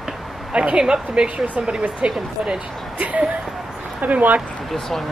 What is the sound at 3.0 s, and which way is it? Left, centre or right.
Speech, right.